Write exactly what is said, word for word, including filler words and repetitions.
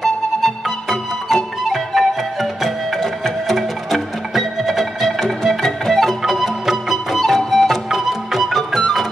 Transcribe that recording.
(no speech)